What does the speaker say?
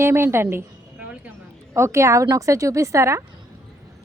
ఏమేంటండి? Okay, ఆవిడని ఒకసారి చూపిస్తారా?